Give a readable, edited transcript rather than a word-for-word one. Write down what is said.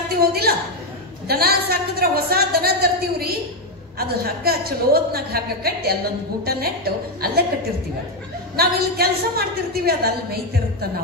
ಹೌದಿಲ್ಲ? ದನ ಸಾಕಿದ್ರೆ ಹೊಸ ದನ ತರ್ತೀವ್ರಿ, ಅದು ಹಗ್ಗ ಚಲೋತ್ನಾಗ ಹಗ್ಗ ಕಟ್ಟಿ ಅಲ್ಲೊಂದು ಗೂಟ ನೆಟ್ಟು ಅಲ್ಲೇ ಕಟ್ಟಿರ್ತೀವಿ. ಅದು ನಾವಿಲ್ಲಿ ಕೆಲಸ ಮಾಡ್ತಿರ್ತೀವಿ, ಅದು ಅಲ್ಲಿ ಮೇಯ್ತಿರುತ್ತ. ನಾವು.